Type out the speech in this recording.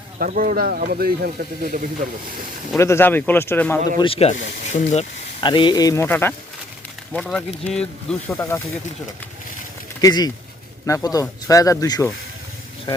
তারপর ওটা আমাদের এইখানকার থেকে ওটা বেশি দাম করছে। ওটা তো যাবে, কোলেস্টোরের মাল তো পরিষ্কার সুন্দর। আর এই মোটাটা? মোটরটা কিনছি 200 টাকা থেকে 300 টাকা। কেজি না কত? 6200।